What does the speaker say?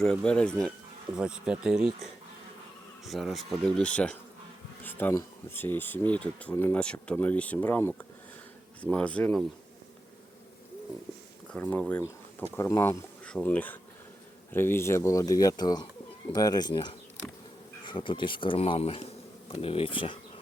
Березня, 25 рік. Зараз подивлюся стан цієї сім'ї. Тут вони начебто на 8 рамок з магазином кормовим. По кормам, що в них, ревізія була 9 березня. Що тут із кормами? Подивіться.